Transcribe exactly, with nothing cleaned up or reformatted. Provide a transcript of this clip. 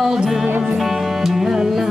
Down.